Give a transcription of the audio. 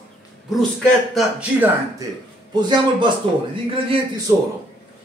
Bruschetta gigante. Posiamo il bastone. Gli ingredienti sono